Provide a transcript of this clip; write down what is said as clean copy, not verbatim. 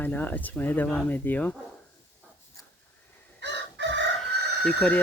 Hala açmaya devam ediyor. Yukarıya.